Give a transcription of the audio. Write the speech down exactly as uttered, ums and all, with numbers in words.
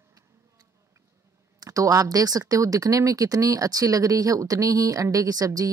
तो आप देख सकते हो दिखने में कितनी अच्छी लग रही है, उतनी ही अंडे की सब्जी।